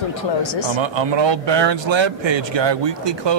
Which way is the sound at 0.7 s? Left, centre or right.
Right.